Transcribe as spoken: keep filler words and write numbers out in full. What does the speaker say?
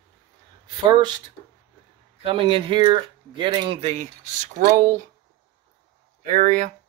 First, coming in here, getting the scroll area.